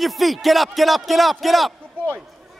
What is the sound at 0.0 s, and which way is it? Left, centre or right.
A man's voice, centre.